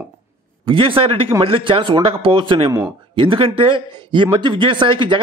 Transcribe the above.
విజయసాయిరెడ్డికి మళ్లీ ఛాన్స్ ఉండకపోవచ్చునేమో. ఎందుకంటే ఈ మధ్య విజయసాయికి జగన్